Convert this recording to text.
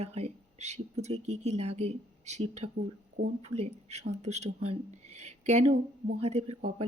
হয়, শিব পুজোয় কী কী লাগে, শিব ঠাকুর কোন ফুলে সন্তুষ্ট হন, কেন মহাদেবের কপালে।